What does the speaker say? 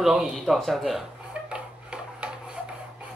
不容易移动，像这样。